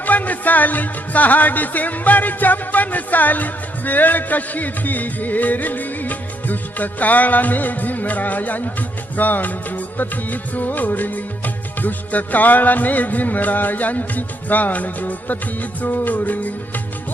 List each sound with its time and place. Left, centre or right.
0.0 s music: left